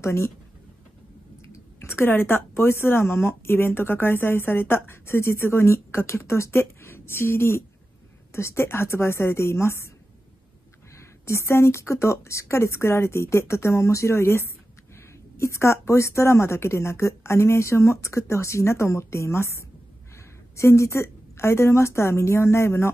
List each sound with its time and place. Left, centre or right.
0.0 s a woman's voice: left
1.8 s a woman's voice: left
11.0 s a woman's voice: left